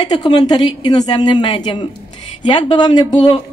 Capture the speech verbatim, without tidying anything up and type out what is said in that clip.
Дайте коментарі іноземним медіа. Як би вам не було.